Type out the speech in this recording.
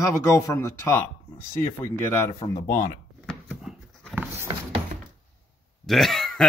Have a go from the top. Let's see if we can get at it from the bonnet.